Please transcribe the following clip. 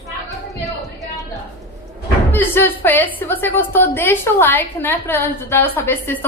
Agora é meu, obrigada. O vídeo de hoje foi esse. Se você gostou, deixa o like, né, pra ajudar eu a saber se vocês estão